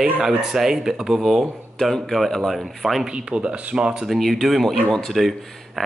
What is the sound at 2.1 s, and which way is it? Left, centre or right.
Speech, centre.